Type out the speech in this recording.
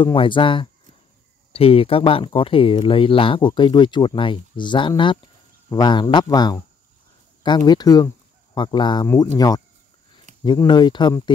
Ngoài ra thì các bạn có thể lấy lá của cây đuôi chuột này giã nát và đắp vào các vết thương hoặc là mụn nhọt, những nơi thâm tím.